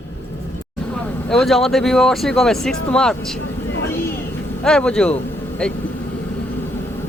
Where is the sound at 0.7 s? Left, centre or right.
Centre.